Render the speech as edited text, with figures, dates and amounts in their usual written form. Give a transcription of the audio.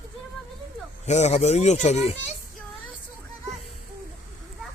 Benim haberim yok. He, haberin yok tabii. Eski orası o kadar.